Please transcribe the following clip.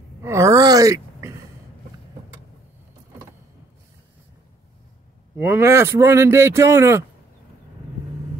All right. One last run in Daytona.